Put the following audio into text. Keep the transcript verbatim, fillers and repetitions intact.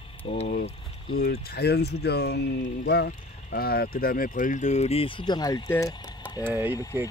어, 그 자연 수정과 아, 그 다음에 벌들이 수정할 때 에, 이렇게.